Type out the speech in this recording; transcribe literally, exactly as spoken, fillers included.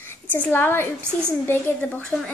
It says Lala Oopsies in big at the bottom.